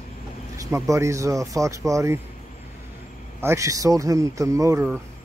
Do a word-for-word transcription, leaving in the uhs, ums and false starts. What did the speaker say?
It's my buddy's uh, Fox body. I actually sold him the motor.